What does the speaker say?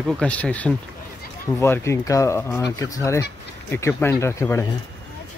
देखो construction working का कितने सारे इक्विपमेंट रखे पड़े हैं।